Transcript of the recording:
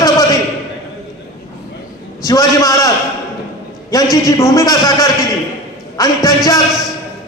छत्रपती शिवाजी महाराज यांची जी भूमिका साकार केली आणि त्यांच्याच.